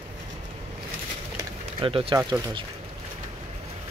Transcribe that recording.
আর এটা হচ্ছে আঁচলটা আসবে।